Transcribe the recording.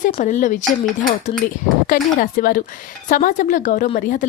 పనుల్లో విజయం మీదే అవుతుంది. కన్యా రాశివారు సమాజంలో గౌరవ మర్యాదలు.